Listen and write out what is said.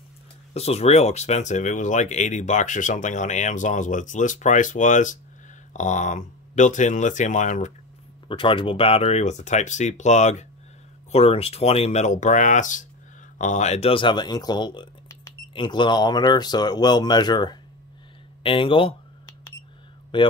This was real expensive. It was like 80 bucks or something on Amazon is what its list price was. Built-in lithium-ion rechargeable battery with a Type-C plug, 1/4 inch 20 metal brass. It does have an inclinometer, so it will measure angle. We have